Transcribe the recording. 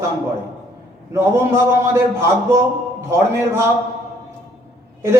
করে। নবম ভাব আমাদের ভাগ্য, ধর্মের ভাব। এদের।